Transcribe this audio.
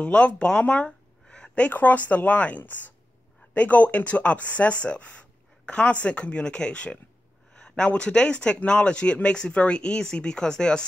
Love bomber, they cross the lines. They go into obsessive, constant communication. Now, with today's technology, it makes it very easy because there are